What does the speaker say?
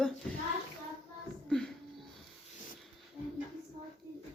Ben 2 saattir.